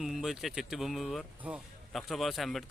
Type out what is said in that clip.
मुंबईच्या चैत्यभूमीवर डॉक्टर बाबासाहेब आंबेडकर.